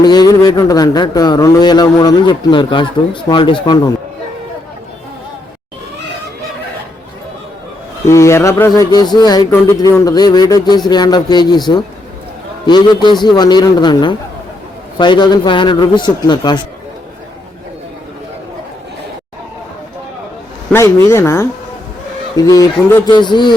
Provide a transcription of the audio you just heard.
2 కేజీలు వెయిట్ ఉంటుందంట. 2300 చెప్తున్నారు cost, small discount ఉంది. ఈ ఎర్ర ప్రెస్ వచ్చేసి హైట్ 23 ఉంటుంది, వెయిట్ వచ్చేసి 3.5 కేజీస్, ఏజ్ వచ్చేసి 1 ఇయర్ ఉంటుందంట. 5500 రూపీస్ చెప్తున్నారు కాస్ట్. నా ఇది మీదేనా? ఇది పుంజు వచ్చేసి.